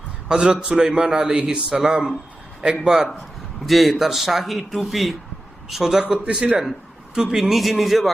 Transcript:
হজরত সুলাইমান আলাইহিস সালাম একবার যে তার শাহী টুপি সোজা করতেছিলেন, টুপি নিজে নিজে।